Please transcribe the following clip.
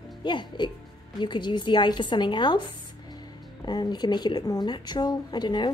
Yeah, you could use the eye for something else, and you can make it look more natural. I don't know.